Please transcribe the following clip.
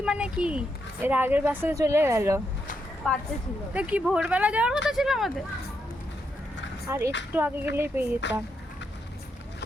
মানে কি? এর আগের বাসে চলে গেল। পাতে ছিল। তো কি ভোরবেলা যাওয়ার কথা ছিল আমাদের? আর একটু আগে গেলেই পেয়ে যেতাম।